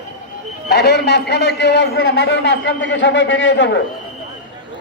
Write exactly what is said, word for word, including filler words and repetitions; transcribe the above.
মাঠের মাঝখানে কেউ আসবে না, মাঠের মাঝখান থেকে সবাই বেরিয়ে যাবো।